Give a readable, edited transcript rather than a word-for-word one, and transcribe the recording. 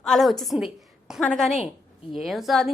అలా వచ్చేసింది అనగానే ఏం సాధి.